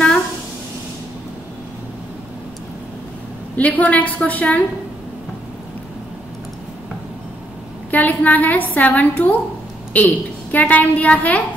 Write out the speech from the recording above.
लिखो next question, क्या लिखना है? 7 to 8। क्या टाइम दिया है?